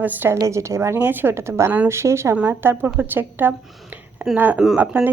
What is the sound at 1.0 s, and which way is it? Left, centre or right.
Speech, right.